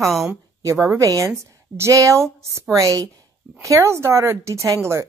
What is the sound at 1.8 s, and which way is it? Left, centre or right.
Speech, right.